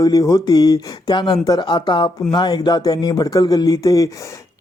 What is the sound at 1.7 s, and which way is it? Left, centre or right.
Speech, left.